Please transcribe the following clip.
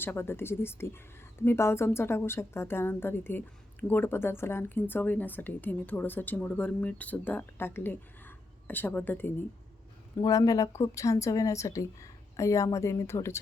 अशा पद्धतीची दिसते. तुम्ही पाव चमचा टाकू शकता. त्यानंतर इथे गोड पदार्थाला आणखीन चव येण्यासाठी इथे मी थोडंसं चिमूटभर मीठसुद्धा टाकले अशा पद्धतीने. गुळांब्याला खूप छान चव येण्यासाठी यामध्ये मी थोडे.